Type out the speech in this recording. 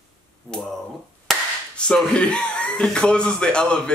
Whoa. So he closes the elevator.